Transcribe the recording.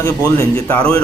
আগে বললেন যে তারও।